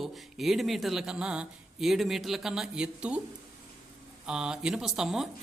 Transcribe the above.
7 మీటర్ల కన్నా ఎత్తు ఇనుప స్తంభం.